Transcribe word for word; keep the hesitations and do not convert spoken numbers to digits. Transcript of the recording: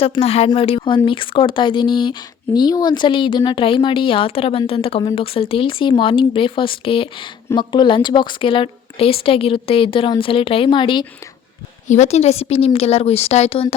ಸೊಪ್ಪನ್ನ ಆ್ಯಡ್ ಮಾಡಿ ಒಂದು ಮಿಕ್ಸ್ ಕೊಡ್ತಾ ಇದ್ದೀನಿ. ನೀವು ಒಂದ್ಸಲಿ ಇದನ್ನು ಟ್ರೈ ಮಾಡಿ ಯಾವ ಥರ ಬಂತಂತ ಕಮೆಂಟ್ ಬಾಕ್ಸಲ್ಲಿ ತಿಳಿಸಿ. ಮಾರ್ನಿಂಗ್ ಬ್ರೇಕ್ಫಾಸ್ಟ್ಗೆ, ಮಕ್ಕಳು ಲಂಚ್ ಬಾಕ್ಸ್ಗೆಲ್ಲ ಟೇಸ್ಟಿಯಾಗಿರುತ್ತೆ. ಇದರ ಒಂದ್ಸಲಿ ಟ್ರೈ ಮಾಡಿ. ಇವತ್ತಿನ ರೆಸಿಪಿ ನಿಮಗೆಲ್ಲರಿಗೂ ಇಷ್ಟ ಆಯಿತು ಅಂತ.